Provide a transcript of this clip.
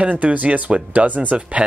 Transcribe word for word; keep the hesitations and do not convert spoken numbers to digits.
Pen enthusiast with dozens of pens.